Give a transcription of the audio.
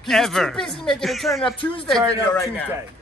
Ever. He's too busy making a Turn Up Tuesday video right now.